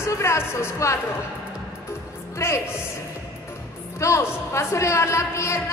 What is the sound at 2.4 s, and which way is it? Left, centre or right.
Speech, left.